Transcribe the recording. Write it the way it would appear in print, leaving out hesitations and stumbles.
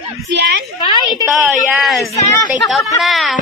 Siyan? Ito, yan. Take out na.